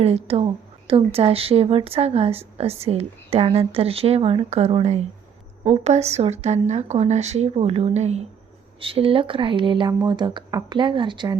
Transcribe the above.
तो तुमचा शेवटचा घास असेल, त्यानंतर जेवण करू नये. उपास सोडताना कोणाशी बोलू नये. शिल्लक राहिलेला मोदक आपल्या घरच्यांना.